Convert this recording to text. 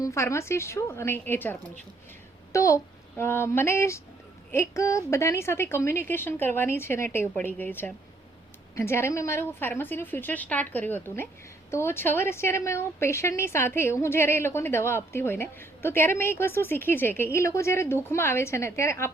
Pharmacist છું અને HR પણ છું. તો મને એક બધાની સાથે કમ્યુનિકેશન કરવાની છે ને ટેવ પડી ગઈ છે. જ્યારે મેં મારું ફાર્મસીનું ફ્યુચર સ્ટાર્ટ કર્યું હતું ને, તો 6 વર્ષ જ્યારે મેં પેશન્ટની સાથે હું જ્યારે એ લોકોને દવા આપતી હોય ને, તો ત્યારે મેં એક વસ્તુ શીખી છે કે એ લોકો જ્યારે દુઃખમાં આવે છે ને ત્યારે.